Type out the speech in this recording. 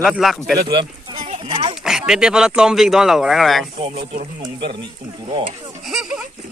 Lat lak bel. Te te pala tlom bik don lo reng reng. Tlom lo tur nung ber ni tum tur o.